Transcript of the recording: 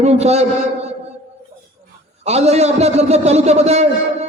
साहेब, आजही आपल्या कर्जत तालुक्यामध्ये.